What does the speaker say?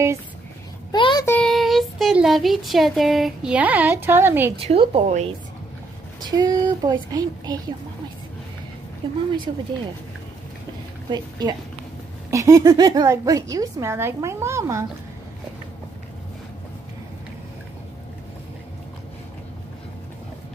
Brothers, they love each other. Yeah, Tala made two boys. Two boys. Hey, your mama's over there. But yeah, like, but you smell like my mama.